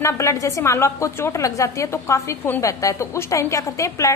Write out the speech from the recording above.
अपना ब्लड, जैसे मान लो आपको चोट लग जाती है तो काफी खून बहता है, तो उस टाइम क्या करते हैं,